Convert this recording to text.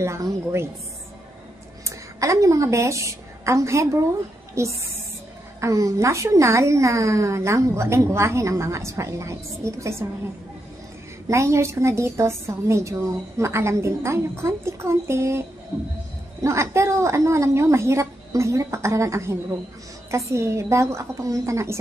Language. Alam niyo mga besh, ang Hebrew is ang national na lengguwahe ng mga Israelites dito sa Israel. 9 years ko na dito, so medyo maalam din tayo, konti-konti. No, pero ano, alam niyo, mahirap, mahirap pag-aralan ang Hebrew. Kasi bago ako pumunta ng